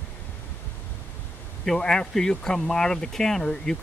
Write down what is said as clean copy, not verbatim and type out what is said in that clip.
So after you come out of the canter, you